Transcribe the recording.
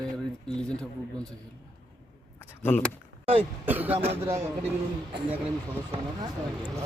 Legend of রূপগঞ্জে খেলবে। আচ্ছা, ধন্যবাদ। এটা আমাদের একাডেমির সদস্য আমার।